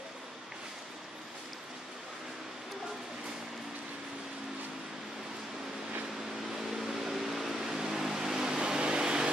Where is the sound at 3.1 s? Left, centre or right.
Centre.